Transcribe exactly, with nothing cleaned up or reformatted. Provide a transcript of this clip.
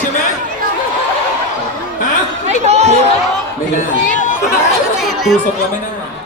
ใช่ไหม ฮะ ไม่ถูก ไม่น่า ดูทรงแล้วไม่น่า